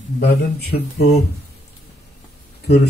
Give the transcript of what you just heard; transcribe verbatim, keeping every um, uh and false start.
Mənim üçün bu görüş.